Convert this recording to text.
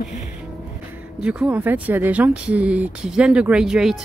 Du coup, en fait, il y a des gens qui viennent de graduate.